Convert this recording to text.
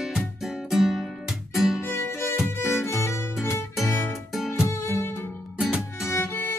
(no speech)